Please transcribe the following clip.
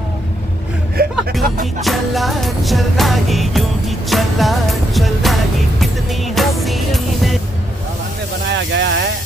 यूं ही चला चल रही, यूं ही चला चल रही, कितनी हसीन। में बनाया गया है।